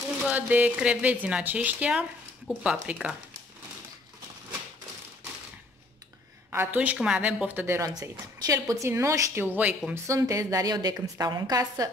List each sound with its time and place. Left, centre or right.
0.3 s a woman's voice: right
6.5 s a woman's voice: right
6.8 s a woman's voice: centre
8.0 s a woman's voice: right
8.8 s a woman's voice: right
9.3 s speech: right
9.6 s speech: centre
10.0 s a woman's voice: right